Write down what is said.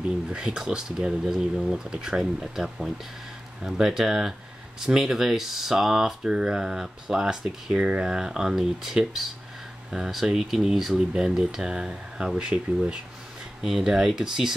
Being very close together, doesn't even look like a trident at that point. But it's made of a softer plastic here on the tips, so you can easily bend it however shape you wish. And you can see